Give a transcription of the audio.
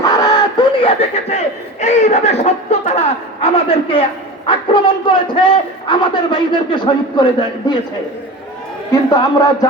সারা দুনিয়া দেখেছে এইভাবে সত্য তারা আমাদেরকে আক্রমণ করেছে, আমাদের ভাইদেরকে শহীদ করে দিয়েছে। কিন্তু আমরা।